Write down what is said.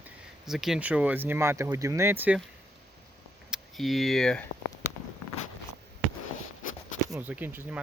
Закінчу знімати годівниці і, ну, закінчу знімати.